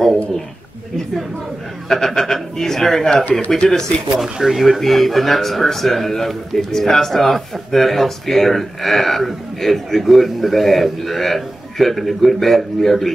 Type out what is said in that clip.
Home. He's very happy. If we did a sequel, I'm sure you would be the next person I love what they did. It's passed off that helps Peter. And it's the good and the bad. Should have been the good, bad, and the ugly.